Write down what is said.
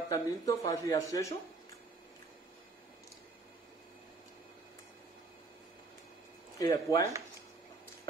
Tratamiento fácil acceso. Y después.